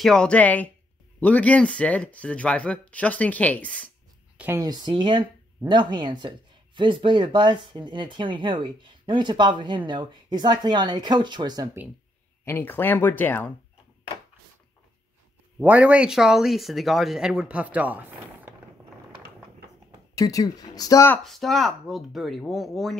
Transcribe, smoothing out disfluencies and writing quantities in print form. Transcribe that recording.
Here all day. Look again, Sid, said the driver, just in case. Can you see him? No, he answered. Fizzbirdy the bus in a tearing hurry. No need to bother him, no. He's likely on a coach tour or something. And he clambered down. Right away, Charlie, said the guard, and Edward puffed off. Toot toot. Stop, stop, rolled Bertie, warning.